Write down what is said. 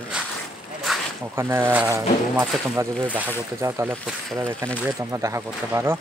ওখানে রুম আছে, তোমরা যদি দেখা করতে চাও তাহলে প্রফেসরের এখানে গিয়ে তোমরা দেখা করতে পারো।